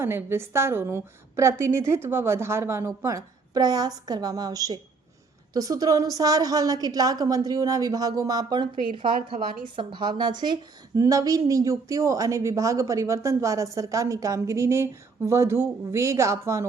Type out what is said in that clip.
અને વિસ્તારોનું પ્રતિનિધિત્વ વધારવાનો પણ પ્રયાસ કરવામાં આવશે. તો સૂત્રો અનુસાર હાલના કેટલાક મંત્રીઓના વિભાગોમાં પણ ફેરફાર થવાની સંભાવના છે. નવી નિયુક્તિઓ અને વિભાગ પરિવર્તન દ્વારા સરકારની કામગીરીને વધુ વેગ આપવાનો.